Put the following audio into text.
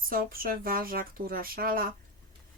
Co przeważa, która szala.